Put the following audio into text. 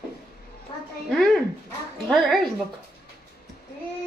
غيعجبك.